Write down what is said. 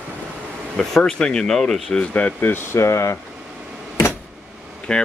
The first thing you notice is that this camper